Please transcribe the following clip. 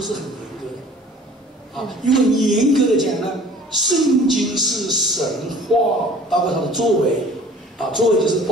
是很严格的，啊，因为严格的讲呢，圣经是神话，包括他的作为，啊，作为就是。